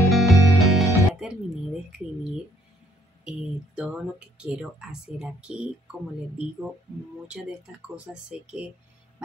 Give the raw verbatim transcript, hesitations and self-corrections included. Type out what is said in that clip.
Ya terminé de escribir eh, todo lo que quiero hacer aquí. Como les digo, muchas de estas cosas sé que